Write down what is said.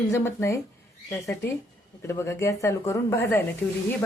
जमत नाही, त्यासाठी इकडे बघा गॅस चालू करून भाजायला ठेवली ही.